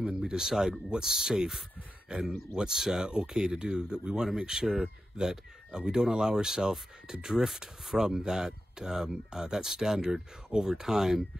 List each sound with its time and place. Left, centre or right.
0.2 s speech: centre